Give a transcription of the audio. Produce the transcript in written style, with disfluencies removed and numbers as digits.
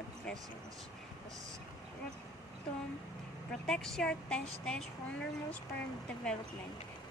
Vessels. The scrotum protects your testes for normal sperm development.